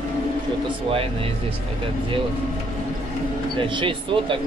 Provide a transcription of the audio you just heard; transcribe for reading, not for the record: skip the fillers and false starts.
Что-то свайное здесь хотят делать. Блядь, 6 соток.